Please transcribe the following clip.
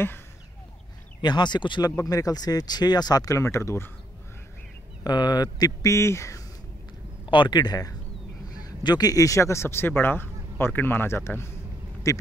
यहाँ से कुछ लगभग मेरे ख्याल से 6 या 7 किलोमीटर दूर तिप्पी ऑर्किड है, जो कि एशिया का सबसे बड़ा ऑर्किड माना जाता है। तिप्पी।